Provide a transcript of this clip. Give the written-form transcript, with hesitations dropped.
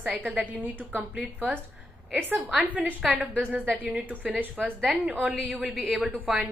Cycle that you need to complete first. It's an unfinished kind of business that you need to finish first. Then only you will be able to find